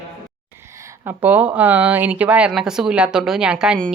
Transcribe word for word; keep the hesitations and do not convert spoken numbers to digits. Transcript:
അപ്പോൾ എനിക്ക് വയറിനൊക്കെ സുഖമില്ലാത്തതുകൊണ്ട് ഞാൻ കഞ്ഞി.